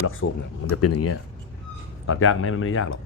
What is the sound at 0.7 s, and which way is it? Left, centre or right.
Speech, left.